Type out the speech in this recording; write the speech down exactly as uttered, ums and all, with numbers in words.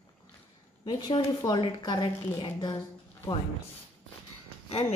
Make sure you fold it correctly at the points. And